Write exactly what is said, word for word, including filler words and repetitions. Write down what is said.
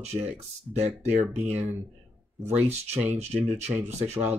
Subjects that they're being race change, gender change, or sexuality.